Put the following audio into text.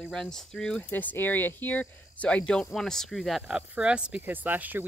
It runs through this area here, so I don't want to screw that up for us because last year